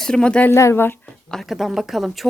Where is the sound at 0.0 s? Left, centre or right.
Centre.